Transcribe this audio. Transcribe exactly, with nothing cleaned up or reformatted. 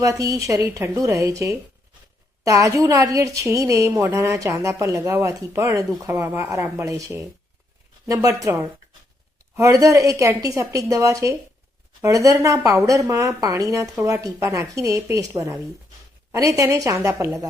પીવાથી શરીર ઠંડુ રહે છે. તાજું નારિયેળ છીણીને મોઢાના ચાંદા પર લગાવવાથી પણ દુખાવામાં આરામ મળે છે. નંબર ત્રણ, હળદર એક એન્ટિસેપ્ટિક દવા છે. હળદરના પાવડરમાં પાણીના થોડા ટીપા નાખીને પેસ્ટ બનાવી અને તેને ચાંદા પર લગાવવી.